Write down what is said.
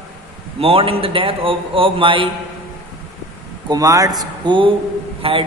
Mourning the death of my comrades who had.